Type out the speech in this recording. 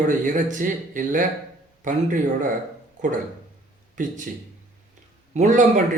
இறைச்சி இல்லை பன்றியோட குடல் பிச்சி. முள்ளம்பன்றி.